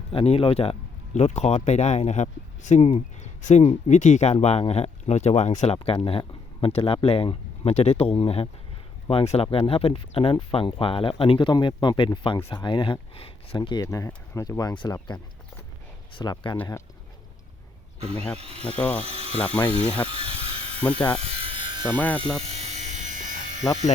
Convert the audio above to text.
อันนี้เราจะลดคอร์สไปได้นะครับ ซึ่งวิธีการวางนะฮะเราจะวางสลับกันนะฮะมันจะรับแรงมันจะได้ตรงนะครับ วางสลับกันถ้าเป็นอันนั้นฝั่งขวาแล้ว อันนี้ก็ต้องมาเป็นฝั่งซ้ายนะฮะสังเกตนะฮะเราจะวางสลับกัน สลับกันนะฮะ เห็นไหมครับ แล้วก็สลับมาอย่างนี้ครับ มันจะ สามารถรับแรง